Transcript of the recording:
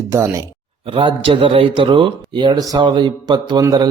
ಇದ್ದಾನೆ. ರಾಜ್ಯದ ರೈತರು 2021ರಲ್ಲಿ.